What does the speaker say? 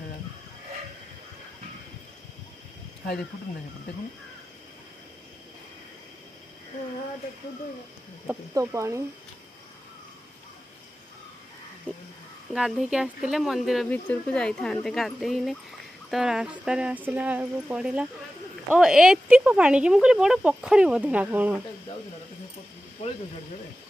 High ଫୁଟୁନି ସେପଟେ ଦେଖୁନୁ। ତପ୍ତ ପାଣି। ଗାଧେଇକି ଆସିଥିଲେ ମନ୍ଦିର ଭିତରକୁ ଯାଇଥାନ୍ତେ, ଗାଧେଇନେ ତ ରାସ୍ତାରେ ଆସିଲା ବେଳକୁ ପଡ଼ିଲା। ଓ, ଏତିକ ପାଣି କି? ମୁଁ କହିଲି ବଡ଼ ପୋଖରୀ ବୋଧେ ନା କ'ଣ।